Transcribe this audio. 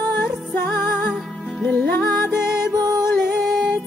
Forza nella debolezza.